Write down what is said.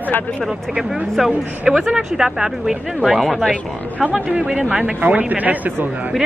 At this little ticket booth. So it wasn't actually that bad. We waited in line for like, how long did we wait in line? Like 40 minutes? I want the testicle guy. We